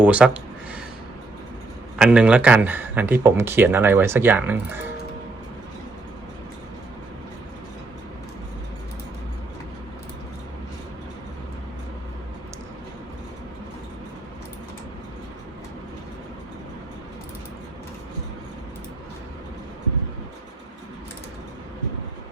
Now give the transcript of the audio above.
สัก อันนึงแล้วกัน อันที่ผมเขียนอะไรไว้สักอย่างหนึ่ง